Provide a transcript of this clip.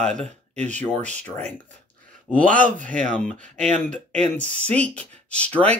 Is your strength. Love him and seek strength.